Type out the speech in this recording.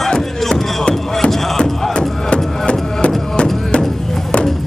왼쪽.